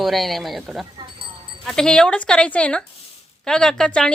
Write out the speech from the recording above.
राहिलंय माझ्याकडं. आता हे एवढंच करायचं आहे ना का काका? चाळणी.